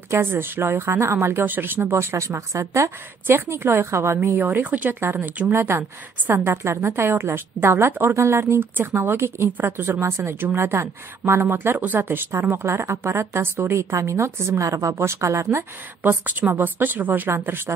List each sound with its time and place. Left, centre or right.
0.1 s a woman's voice: right
16.0 s speech: right